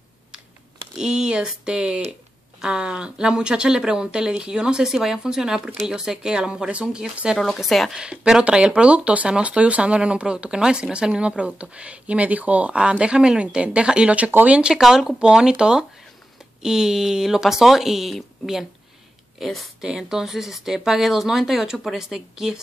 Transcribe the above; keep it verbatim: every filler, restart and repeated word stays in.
Y este, a la muchacha le pregunté, le dije: "Yo no sé si vaya a funcionar porque yo sé que a lo mejor es un gift set o lo que sea, pero trae el producto, o sea, no estoy usándolo en un producto que no es, sino es el mismo producto". Y me dijo: "Ah, déjame lo intento". Y lo checó bien checado el cupón y todo. Y lo pasó y bien. Este, entonces, este, pagué dos noventa y ocho por este gift.